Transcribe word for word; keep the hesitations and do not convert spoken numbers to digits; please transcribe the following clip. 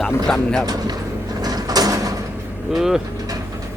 สามตันครับ เออ